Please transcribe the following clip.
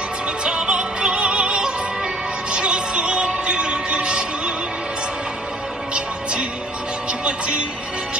Tu me métamorphoses, je quelque chose qui m'attire, qui m'attire.